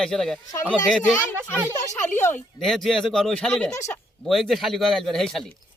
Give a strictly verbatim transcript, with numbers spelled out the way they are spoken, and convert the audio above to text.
এসে লাগে আমার দেহে দিয়ে আমি তো শালি হই। দেহে দিয়ে আছে কোন ওই শালি না বইক যে শালি কয় গাইবে সেই শালি।